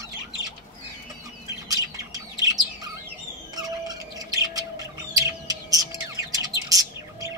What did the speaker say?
(no speech)